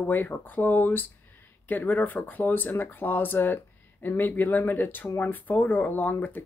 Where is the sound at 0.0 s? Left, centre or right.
Left.